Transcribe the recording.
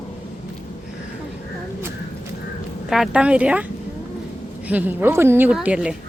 കാട്ടാൻ വരിക. ഇവള് കുഞ്ഞു കുട്ടിയല്ലേ.